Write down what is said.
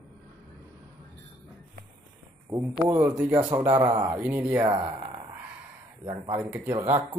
Kumpul tiga saudara, ini dia. Yang paling kecil Raku.